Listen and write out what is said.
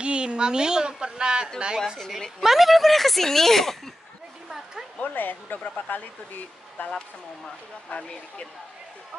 Gini. Mami belum pernah naik sini. Mami belum pernah ke sini. Lagi makan? Boleh, udah berapa kali tuh dilalap sama Oma. Mami bikin.